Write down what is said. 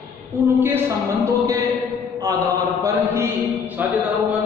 उनके संबंधों के आधार पर ही साझेदारों का।